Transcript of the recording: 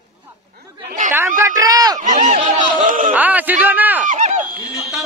Time cutter. ಹಾ ಸಿದ್ದಣ್ಣ.